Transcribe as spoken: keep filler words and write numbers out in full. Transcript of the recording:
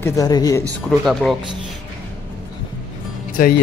किधर है ये स्क्रू का बॉक्स? सही है।